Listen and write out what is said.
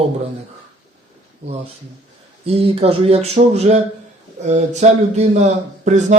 Обраних, власне. І кажу, якщо вже ця людина призначена.